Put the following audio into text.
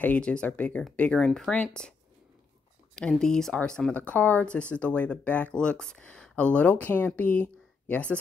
Pages are bigger in print. And these are some of the cards. This is the way the back looks. A little campy. Yes, it's